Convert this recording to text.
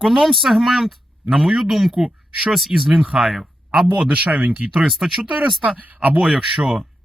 Економ-сегмент, на мою думку, щось із Лінхаїв. Або дешевенький 300-400, або якщо